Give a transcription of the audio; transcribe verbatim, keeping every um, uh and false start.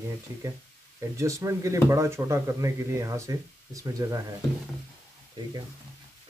ठीक है। एडजस्टमेंट के लिए बड़ा छोटा करने के लिए यहाँ से इसमें जगह है, ठीक है।